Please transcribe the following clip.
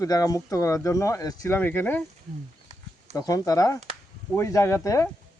জায়গা মুক্ত করার জন্য এসেছিলাম এখানে, তখন তারা ওই জায়গাতে।